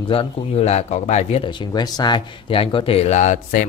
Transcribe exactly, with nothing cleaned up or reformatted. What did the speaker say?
Dẫn cũng như là có cái bài viết ở trên website thì anh có thể là xem.